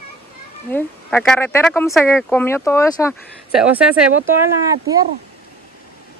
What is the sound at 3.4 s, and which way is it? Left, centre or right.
Speech, centre.